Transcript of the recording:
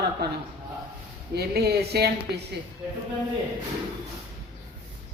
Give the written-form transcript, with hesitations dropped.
ನೀವು ಎಲ್ಲಿ CNPC.